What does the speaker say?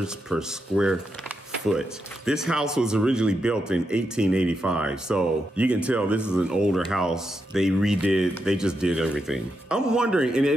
Per square foot. This house was originally built in 1885, so you can tell this is an older house. They redid, they just did everything. I'm wondering, and